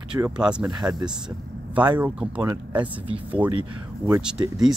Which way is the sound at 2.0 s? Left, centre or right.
Centre.